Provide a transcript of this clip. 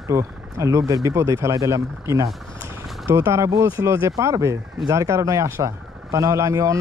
একটু লোকদের বিপদে ফেলাই দিলাম কি না। তো তারা বলছিল যে পারবে, যার কারণে আসা, তা নাহলে আমি অন্য।